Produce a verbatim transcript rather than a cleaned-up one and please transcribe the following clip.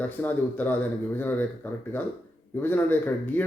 దక్షిణాది ఉత్తరాది అనే విభజన రేఖ కరెక్ట్ కాదు. విభజన రేఖ గీయడం.